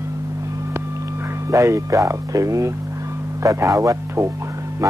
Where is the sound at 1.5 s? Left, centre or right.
Right.